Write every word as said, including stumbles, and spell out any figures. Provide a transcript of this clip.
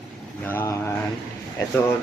Yan. Ito,